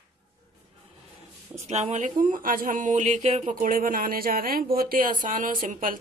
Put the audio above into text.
अस्सलाम वालेकुम। आज हम मूली के पकोड़े बनाने जा रहे हैं। बहुत ही आसान और सिंपल।